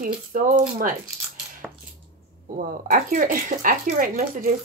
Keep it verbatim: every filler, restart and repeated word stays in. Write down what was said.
You so much. Wow, accurate, accurate messages.